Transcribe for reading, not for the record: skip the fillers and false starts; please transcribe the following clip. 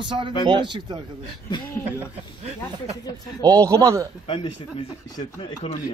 Sahneden yeni çıktı arkadaş. O okumadı. Ben de işletme, ekonomi.